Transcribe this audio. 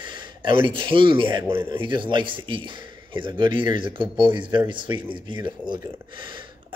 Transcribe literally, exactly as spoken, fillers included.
And when he came, he had one of them. He just likes to eat. He's a good eater. He's a good boy. He's very sweet and he's beautiful. Look at him.